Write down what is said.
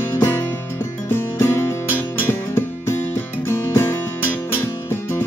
(no speech)